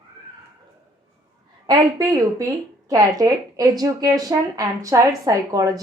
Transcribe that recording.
LP UP, KTET, Education and Child Psychology.